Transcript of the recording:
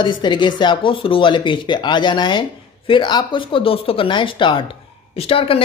इस तरीके से आपको शुरू वाले पेज पे आ जाना है। फिर आपको इसको दोस्तों करना है स्टार्ट। स्टार्ट करने।